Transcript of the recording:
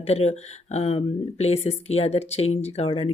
Other ప్లేసెస్కి, other change కావడానికి.